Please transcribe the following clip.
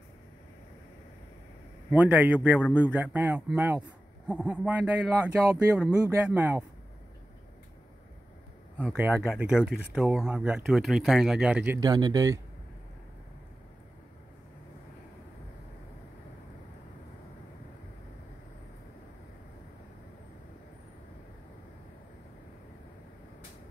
One day you'll be able to move that mouth. One day, Lockjaw will be able to move that mouth. Okay, I got to go to the store. I've got 2 or 3 things I got to get done today.